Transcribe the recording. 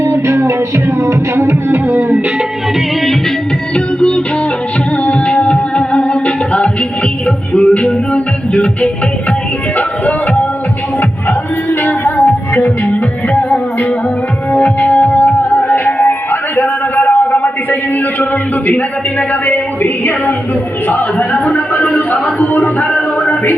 భాష, తెలుగు భాష. I, ఈ, ఉ, రు, లు, లు, ఏ, I, O, ఔ, అ, కమ్మగా. అనగననగరాగమతిశయిల్లుచునుండు తినగ తినగవేము తీయనుండు సాధనమున పనులు సమకూరు ధరలోన.